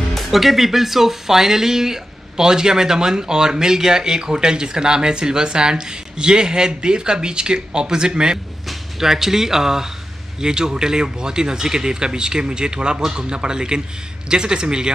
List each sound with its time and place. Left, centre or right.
0.1 s speech: centre; by 8.4 s right
8.6 s speech: centre